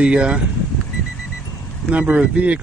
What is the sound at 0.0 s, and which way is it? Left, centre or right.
Speech, right.